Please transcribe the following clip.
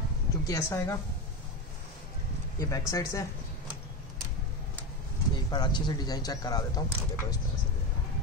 जो कि ऐसा आएगा। ये बैक साइड से एक बार अच्छे से डिज़ाइन चेक करा देता हूँ। देखो इस तरह से।